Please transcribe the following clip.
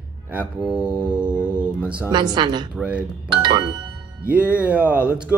Apple, manzana, Manzana. Bread, pan. Pan. Yeah, let's go.